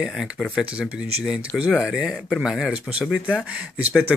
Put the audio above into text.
Anche per effetto, esempio, di incidenti, cose varie, permane la responsabilità rispetto a